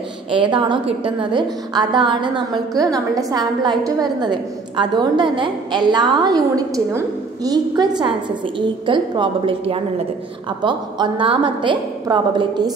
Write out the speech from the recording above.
ഏതാണോ കിട്ടുന്നത് അതാണ് നമ്മൾക്ക് നമ്മളുടെ സാമ്പിളായിട്ട് വരുന്നത്. അതുകൊണ്ട് തന്നെ എല്ലാ യൂണിറ്റിനും equal chances, equal പ്രോബബിലിറ്റിയാണുള്ളത്. അപ്പോൾ ഒന്നാമത്തെ പ്രോബബിലിറ്റി.